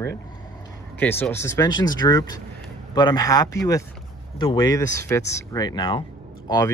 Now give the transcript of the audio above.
Okay, so suspension's drooped, but I'm happy with the way this fits right now.